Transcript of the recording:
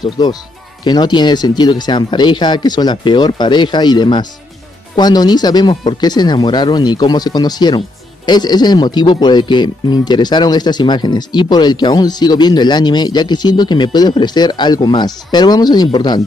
Estos dos, que no tiene sentido que sean pareja, que son la peor pareja y demás, cuando ni sabemos por qué se enamoraron ni cómo se conocieron. Ese es el motivo por el que me interesaron estas imágenes y por el que aún sigo viendo el anime, ya que siento que me puede ofrecer algo más. Pero vamos a lo importante.